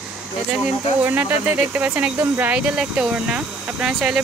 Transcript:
এটা কিন্তু ওড়নাটাতে দেখতে পাচ্ছেন একদম ব্রাইডাল একটা ওড়না, আপনারা চাইলে।